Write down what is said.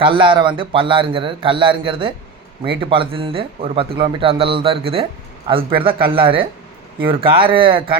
கல்லாறை வந்து பல்லாறுங்கிறது, கல்லாறுங்கிறது மேட்டுப்பாளையத்துலேருந்து ஒரு 10 கிலோமீட்டர் அந்த அளவில் தான் இருக்குது. அதுக்கு பேர் தான் கல்லாறு. இவர் காரு.